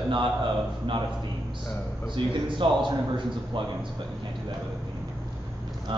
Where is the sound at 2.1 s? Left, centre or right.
Right.